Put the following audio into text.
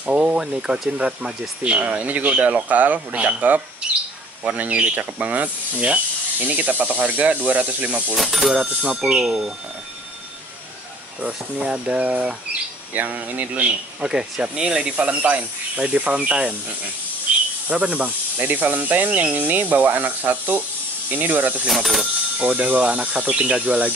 Oh, ini Cochin Red Majesty. Nah, ini juga udah lokal, udah cakep. Warnanya juga cakep banget. Iya. Ini kita patok harga 250. 250. Terus ini ada yang ini dulu nih. Oke, siap. Ini Lady Valentine. Lady Valentine. Berapa nih, Bang? Lady Valentine yang ini bawa anak satu, ini 250. Oh, udah bawa anak satu tinggal jual lagi.